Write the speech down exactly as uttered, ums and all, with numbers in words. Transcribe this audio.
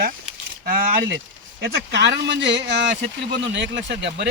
अं, आलेले आहेत. याचं कारण म्हणजे अं, शेतकरी बंधूंनो, एक लक्षात घ्या, बरेच.